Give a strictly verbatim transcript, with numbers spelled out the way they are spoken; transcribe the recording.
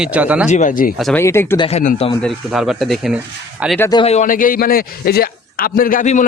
নিশ্চয়তা না? জি ভাই, জি। আচ্ছা ভাই, এটা একটু দেখাই দেন তো আমাদের, একটু ধারবারটা দেখে নিই। আর এটাতে ভাই অনেকেই মানে এই যে আপনার গাভী মনে।